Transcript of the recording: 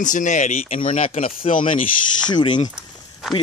Cincinnati, and we're not going to film any shooting. We